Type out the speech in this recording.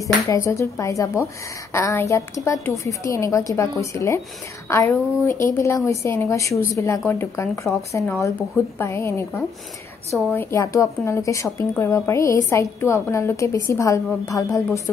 Decent প্ৰাইচতো পাই যাব। ইয়াত কিবা 250 এনেকুৱা কিবা কৈছিলে। আৰু এইবিলাক হৈছে এনেকুৱা শ্বুজবিলাকৰ দোকান, Crocs and all বহুত পায় এনেকুৱা। চ' ইয়াতো আপোনালোকে শ্বপিং কৰিব পাৰে। এই ছাইডটো আপোনালোকে বেছি ভাল ভাল ভাল বস্তু।